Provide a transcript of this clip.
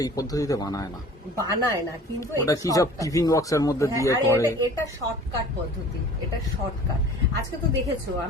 এই পদ্ধতিতে বানায় না। বানায় না, কিন্তু ওটা কি সব টিফিন বক্সের মধ্যে দিয়ে করে। এটা শর্টকাট পদ্ধতি, এটা শর্টকাট। আজকে তো দেখেছো।